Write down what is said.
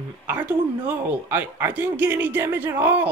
I don't know. I didn't get any damage at all.